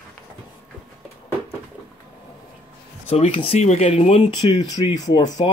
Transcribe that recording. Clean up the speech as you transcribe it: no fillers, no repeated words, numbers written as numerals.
So we can see we're getting 1, 2, 3, 4, 5.